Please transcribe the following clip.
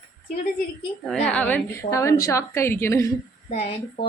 ചിരിക്ക്. അവൻ ഷോക്കായിരിക്കണ്.